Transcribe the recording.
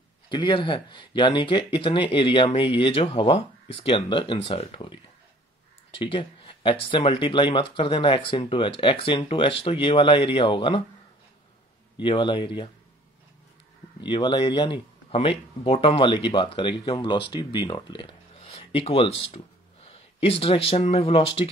Clear है? यानी कि इतने एरिया में ये जो हवा इसके अंदर इंसर्ट हो रही है, ठीक है। H से मल्टीप्लाई मत कर देना, x into h, x into h तो ये वाला एरिया होगा ना, ये वाला एरिया, ये वाला एरिया नहीं, हमें बॉटम वाले की बात करें क्योंकि हम velocity B not ले रहे हैं। इक्वल्स टू इस डायरेक्शन में वेलोसिटी।